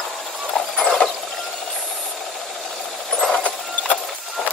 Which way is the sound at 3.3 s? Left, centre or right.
Left.